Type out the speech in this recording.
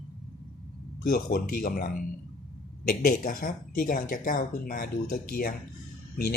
เพื่อคนที่กำลัง เด็กๆอะครับ ที่กำลังจะก้าวขึ้นมาดูตะเกียง มี